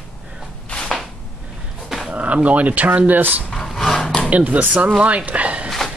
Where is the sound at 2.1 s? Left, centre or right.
Right.